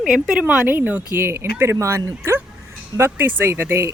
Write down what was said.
எம்பெருமானை நோக்கியே, எம்பெருமானுக்கு பக்தி செய்வதே.